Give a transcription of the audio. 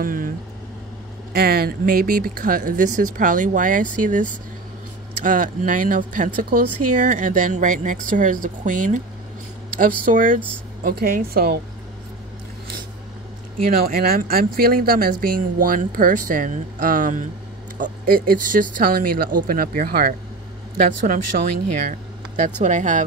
And maybe because this is probably why I see this Nine of Pentacles here, and then right next to her is the Queen of Swords. Okay, so, you know, and I'm feeling them as being one person. It's just telling me to open up your heart. That's what I'm showing here. That's what I have.